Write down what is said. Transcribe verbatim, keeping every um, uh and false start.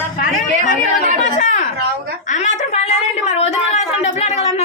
పడండి మరి వదిన కోసం. ఆ మాత్రం పడలేరండి మరి వదిన కోసం డబ్బులు అడగాలన్నా.